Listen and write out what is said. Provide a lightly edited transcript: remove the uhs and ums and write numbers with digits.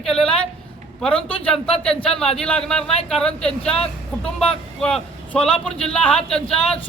केलेला आहे. परंतु जनता त्यांच्या नादी लागणार नाही, कारण त्यांच्या सोलापूर जिल्हा हा त्यांच्या.